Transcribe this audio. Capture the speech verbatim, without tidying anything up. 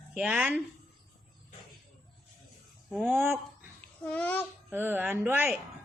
เขียน หก หก เอออ่านด้วย